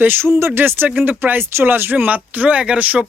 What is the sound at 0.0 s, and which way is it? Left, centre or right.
Speech, right.